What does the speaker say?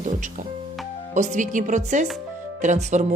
Садочка. Освітній процес трансформувався.